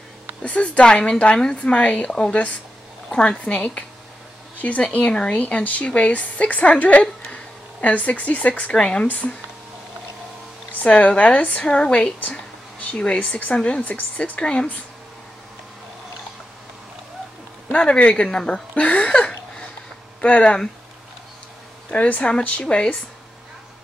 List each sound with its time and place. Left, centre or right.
0.4 s speech: left
8.7 s speech: centre
9.0 s speech: left
10.7 s speech: left
12.2 s a sound: left
12.9 s speech: left
17.7 s speech: left
18.8 s a sound: left
20.2 s speech: left
21.9 s speech: left